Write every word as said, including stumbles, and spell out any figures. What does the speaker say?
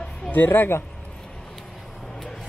Deraga.